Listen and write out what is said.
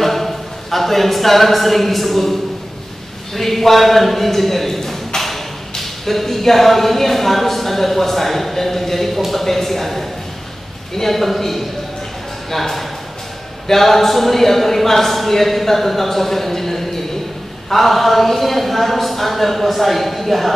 Atau yang sekarang sering disebut requirement engineering. Ketiga hal ini yang harus Anda kuasai dan menjadi kompetensi Anda. Ini yang penting. Nah, dalam summary atau remarks kuliah kita tentang software engineering ini, hal-hal ini yang harus Anda kuasai, tiga hal.